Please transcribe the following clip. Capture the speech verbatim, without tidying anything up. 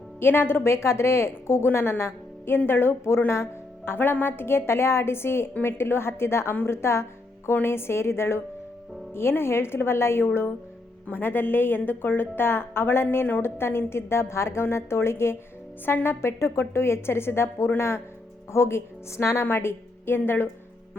ಏನಾದರೂ ಬೇಕಾದರೆ ಕೂಗು ನನ್ನನ್ನು ಎಂದಳು ಪೂರ್ಣ. ಅವಳ ಮಾತಿಗೆ ತಲೆ ಆಡಿಸಿ ಮೆಟ್ಟಿಲು ಹತ್ತಿದ ಅಮೃತ ಕೋಣೆ ಸೇರಿದಳು. ಏನು ಹೇಳ್ತಿಲ್ವಲ್ಲ ಇವಳು ಮನದಲ್ಲೇ ಎಂದುಕೊಳ್ಳುತ್ತಾ ಅವಳನ್ನೇ ನೋಡುತ್ತಾ ನಿಂತಿದ್ದ ಭಾರ್ಗವನ ತೋಳಿಗೆ ಸಣ್ಣ ಪೆಟ್ಟು ಕೊಟ್ಟು ಎಚ್ಚರಿಸಿದ ಪೂರ್ಣ, ಹೋಗಿ ಸ್ನಾನ ಮಾಡಿ ಎಂದಳು.